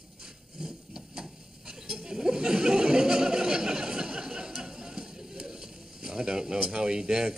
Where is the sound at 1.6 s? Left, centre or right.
Right.